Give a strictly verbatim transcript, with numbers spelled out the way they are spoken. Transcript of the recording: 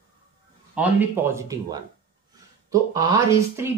Only positive one. So R is three.